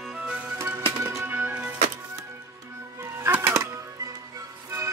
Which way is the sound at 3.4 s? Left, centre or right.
Right.